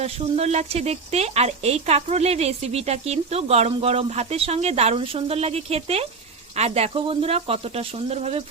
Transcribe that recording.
সুন্দর লাগছে দেখতে। আর এই কাঁকরোলের রেসিপিটা কিন্তু গরম গরম ভাতের সঙ্গে দারুণ সুন্দর লাগে খেতে। আর দেখো বন্ধুরা, কতটা সুন্দরভাবে।